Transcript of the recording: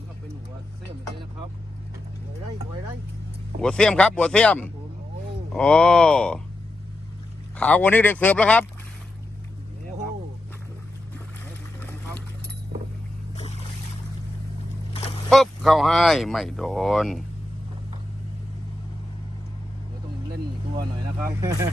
ก็เป็นหัวเสี้ยมเลยนะครับ หัวเสี้ยมครับหัวเสี้ยม โอ้ ขาววันนี้เด็กเสิร์ฟแล้วครับ ปึ๊บเข้าให้ไม่โดน เดี๋ยวต้องเล่นตัวหน่อยนะครับ